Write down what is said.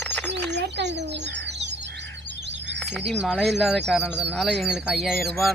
செடி மழை இல்லாத காரணத்தினால எங்களுக்கு 5000 ரூபாய்.